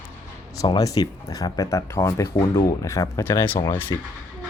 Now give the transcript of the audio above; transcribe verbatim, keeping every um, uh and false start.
สองร้อยสิบ นะครับ ไปตัดทอนไปคูณดูนะครับ ก็จะได้ สองร้อยสิบ